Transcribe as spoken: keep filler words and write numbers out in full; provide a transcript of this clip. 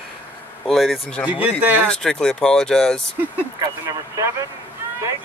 Ladies and gentlemen, we, we strictly apologize. Got the number seven, six.